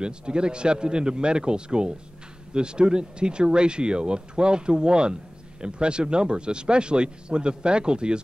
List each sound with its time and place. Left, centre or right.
0.0 s speech: right